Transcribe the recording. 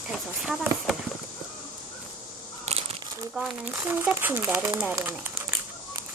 같아서 사봤어요. 이거는 신제품 메루메루네.